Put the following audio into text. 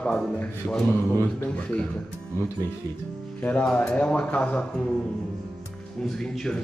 Né? Ficou muito bem feita. Muito bem feito. É uma casa com uns 20 anos.